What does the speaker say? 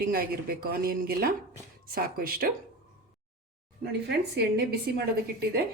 ಆಗಿರಬೇಕು ಆನಿಯನ್ಗೆಲ್ಲ, ಸಾಕು ಇಷ್ಟು. ನೋಡಿ ಫ್ರೆಂಡ್ಸ್, ಎಣ್ಣೆ ಬಿಸಿ ಮಾಡೋದಕ್ಕಿಟ್ಟಿದೆ.